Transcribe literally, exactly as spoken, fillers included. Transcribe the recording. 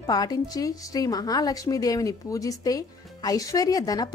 పాటించి శ్రీ మహాలక్ష్మీదేవిని పూజిస్తే ఐశ్వర్య ధన.